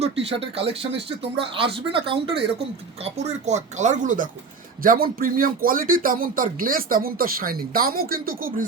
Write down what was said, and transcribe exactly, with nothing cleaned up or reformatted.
টি শার্টের কালেকশন এসছে। তোমরা আসবে না কাউন্টারে, এরকম কাপড়ের কালারগুলো দেখো, যেমন প্রিমিয়াম কোয়ালিটি তেমন তার গ্লেজ, তেমন তার শাইনিং, দামও কিন্তু খুব।